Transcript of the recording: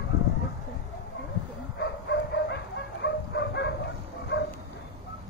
(no speech)